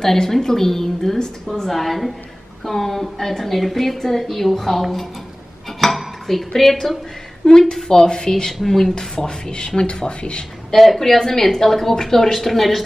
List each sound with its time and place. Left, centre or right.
0.0 s a woman's voice: centre
5.8 s dishes: centre
7.4 s speech: left
8.6 s a woman's voice: centre
8.9 s speech: left
10.7 s a woman's voice: centre